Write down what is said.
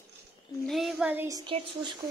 नए वाले skate shoes को।